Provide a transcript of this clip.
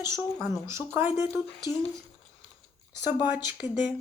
Знайшов? Ану, шукай, де тут тінь собачки, де.